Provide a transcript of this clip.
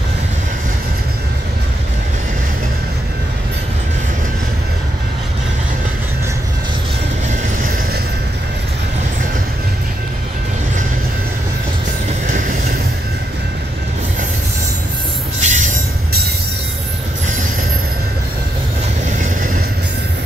(no speech)